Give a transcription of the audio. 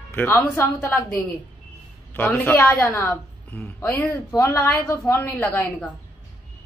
फिर? आमू सामू तलाक देंगे। तो हमने कहा आ जाना आप। और इन्हें फोन लगाया तो फोन नहीं लगा इनका।